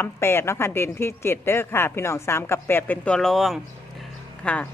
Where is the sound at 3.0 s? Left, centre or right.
Centre.